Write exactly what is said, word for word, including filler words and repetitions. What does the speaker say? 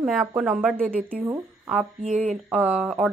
मैं आपको नंबर दे देती हूँ, आप ये ऑर्डर।